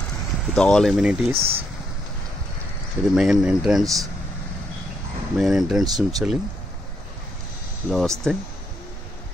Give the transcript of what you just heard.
With all amenities. ఇది main entrance. Main entrance నుంచి ఇలా వస్తే.